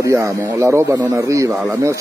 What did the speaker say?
La roba non arriva, la merce.